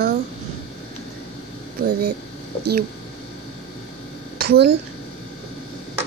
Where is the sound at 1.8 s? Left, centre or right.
Right.